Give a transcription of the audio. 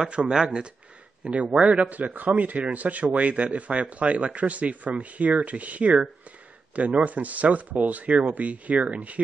Electromagnet, and they're wired up to the commutator in such a way that if I apply electricity from here to here, the north and south poles here will be here and here.